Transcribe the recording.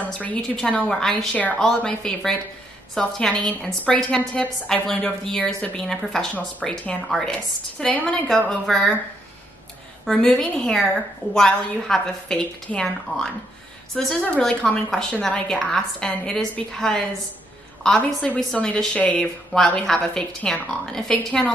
Ray YouTube channel where I share all of my favorite self-tanning and spray tan tips I've learned over the years of being a professional spray tan artist. Today I'm going to go over removing hair while you have a fake tan on. So this is a really common question that I get asked, and it is because obviously we still need to shave while we have a fake tan on. A fake tan